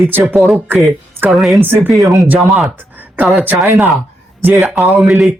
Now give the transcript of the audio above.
দিচ্ছে পরোক্ষে, কারণ এনসিপি এবং জামাত তারা চায় না যে আওয়ামী লীগ।